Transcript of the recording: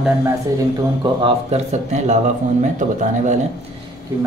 And message ringtone को of कर सकते हैं लावा फ़ोन में, तो बताने वाले हैं कि।